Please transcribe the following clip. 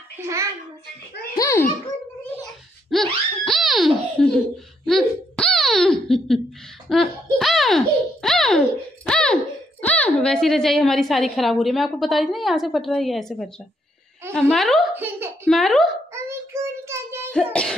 वैसी रजाई हमारी सारी खराब हो रही है। मैं आपको बता रही थी ना, यहाँ से फट रहा है, ये ऐसे फट रहा है। मारो मारो।